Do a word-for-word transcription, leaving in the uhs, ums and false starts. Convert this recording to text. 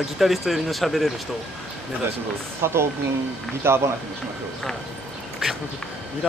ギタリスト寄りの喋れる人を目指します。佐藤君ギター話もしましょう。はい。ギタ